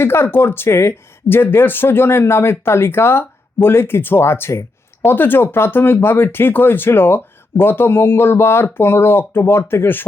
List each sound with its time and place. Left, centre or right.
0.0 s speech: left